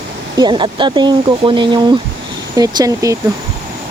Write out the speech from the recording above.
Yan, at ating kukunin yung initsa ni Tito.